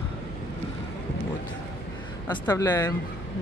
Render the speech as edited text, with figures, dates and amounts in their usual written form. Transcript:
Вот. Оставляем.